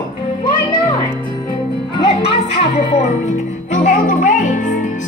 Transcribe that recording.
Why not? Let us have her for a week, below the waves.